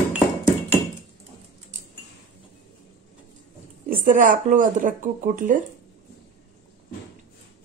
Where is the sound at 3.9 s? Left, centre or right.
Right.